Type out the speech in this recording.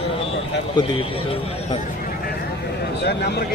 కొద్దిగా.